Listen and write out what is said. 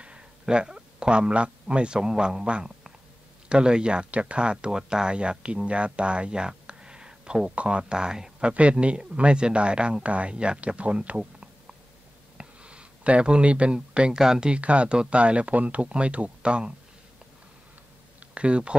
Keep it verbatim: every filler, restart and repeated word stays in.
และความรักไม่สมหวังบ้าง ก็เลยอยากจะฆ่าตัวตายอยากกินยาตายอยาก ผูกคอตายประเภทนี้ไม่เสียดายร่างกายอยากจะพ้นทุกข์ แต่พวกนี้เป็นเป็นการที่ฆ่าตัวตายและพ้นทุกข์ไม่ถูกต้อง คือ